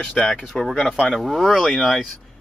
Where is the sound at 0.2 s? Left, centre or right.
Centre.